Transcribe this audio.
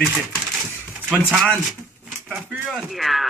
Spontan. Verführen. Ja.